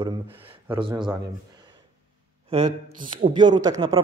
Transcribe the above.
Dobrym rozwiązaniem. Z ubioru tak naprawdę.